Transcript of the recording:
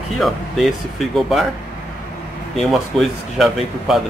Aqui, ó, tem esse frigobar. Tem umas coisas que já vem por padrão.